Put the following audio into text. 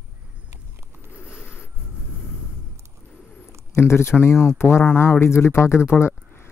எந்திரிச்சோனையும் போகிறானா அப்படின்னு சொல்லி பார்க்குது போல்.